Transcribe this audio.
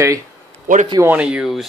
Okay, what if you want to use